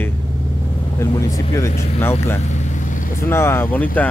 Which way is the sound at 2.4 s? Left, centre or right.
Left.